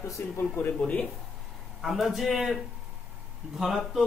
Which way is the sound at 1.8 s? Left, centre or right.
Centre.